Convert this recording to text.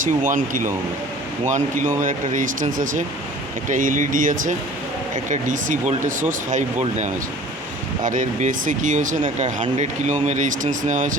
1 kilo ওহমের, 1 kilo ওহমের একটা রেজিস্ট্যান্স আছে, একটা এলইডি আছে, একটা DC voltage source 5 volt নেওয়া হয়েছে। আর এর বেসে কী হয়েছে না, একটা 100 কিলো ওহমের রেজিস্ট্যান্স নেওয়া হয়েছে।